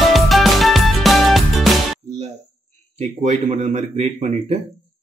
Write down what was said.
இல்லை egg white மட்டும் இந்த மாதிரி கிரேட் பண்ணிவிட்டு.